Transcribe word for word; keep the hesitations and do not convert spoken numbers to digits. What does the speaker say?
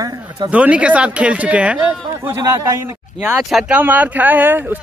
धोनी के साथ खेल चुके हैं। कुछ ना कहीं यहाँ छक्का मार था है।